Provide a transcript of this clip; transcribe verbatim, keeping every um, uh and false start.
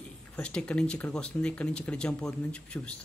First ఇక్కడ నుంచి ఇక్కడికి వస్తుంది, ఇక్కడ నుంచి ఇక్కడ జంప్ అవుతుంది అని చూపిస్తుంది.